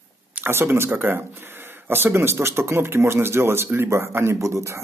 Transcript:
Особенность какая? Особенность то, что кнопки можно сделать, либо они будут